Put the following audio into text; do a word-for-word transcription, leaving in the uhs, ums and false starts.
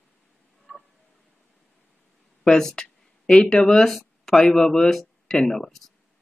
First, eight hours, five hours, ten hours.